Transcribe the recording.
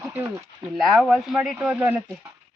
ಇಟ್ಟು ಎಲ್ಲ ಹೊಲ್ಸು ಮಾಡಿಟ್ಟು ಹೋದ್ಲು ಅನ್ನತ್ತೆ.